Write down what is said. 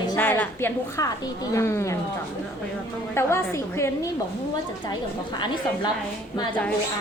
ได้ละ เปลี่ยนทุกค่าตี้อยากเปลี่ยนเจ้า แต่ว่า sequence นี่บ่ฮู้ว่าจะใจ๊ก่อค่ะ อันนี้สำหรับมาจาก OR